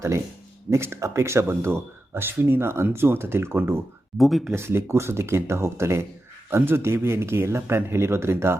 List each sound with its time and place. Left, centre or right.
0.7 s speech: right
4.2 s speech: centre
4.5 s speech: right